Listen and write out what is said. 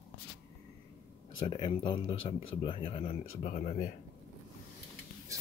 Terus ada M-Town tuh sebelahnya kanan, sebelah kanannya.